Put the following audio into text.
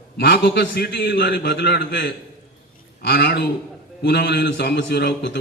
మాకొక సీటు అని బదిలాడితే ఆనాడు కూనమనేని సాంబశివరావు కొత్త.